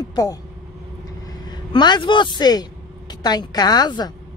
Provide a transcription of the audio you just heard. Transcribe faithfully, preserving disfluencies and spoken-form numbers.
Pó. Mas você que tá em casa,